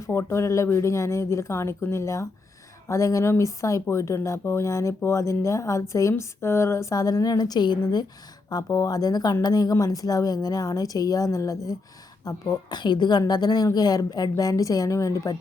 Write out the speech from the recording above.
ഫോട്ടോയിലുള്ള video ഞാൻ ഇതിൽ കാണിക്കുന്നില്ല, അതെങ്ങനെയോ മിസ്സായി പോയിട്ടുണ്ട്. അപ്പോൾ ഞാനിപ്പോൾ അതിന്റെ സെയിം സാധനം തന്നെയാണ് ചെയ്യുന്നത്. അപ്പോൾ അതൊന്ന് കണ്ടാൽ നിങ്ങൾക്ക് മനസ്സിലാവും എങ്ങനെയാണ് ചെയ്യുക എന്നുള്ളത്. അപ്പോൾ ഇത് കണ്ടാൽ തന്നെ നിങ്ങൾക്ക് hair head band ചെയ്യാൻ വേണ്ടി പറ്റും.